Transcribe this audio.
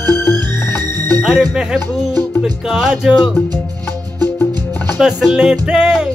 अरे महबूब का जो बस लेते।